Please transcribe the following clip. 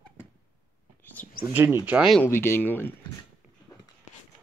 Virginia Giant will be getting the win.